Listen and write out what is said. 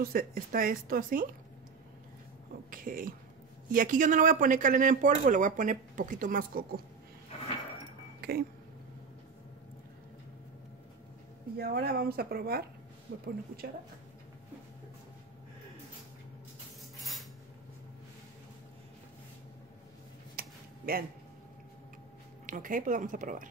Está esto así. Ok. Y aquí yo no le voy a poner canela en polvo, le voy a poner poquito más coco. Ok. Y ahora vamos a probar. Voy a poner cuchara. Vean. Ok, pues vamos a probar.